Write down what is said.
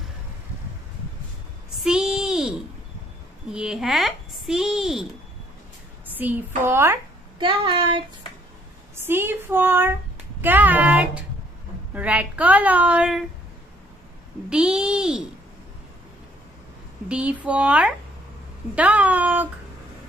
C, ये है C. C for cat. C for cat. Red color. D. D for dog.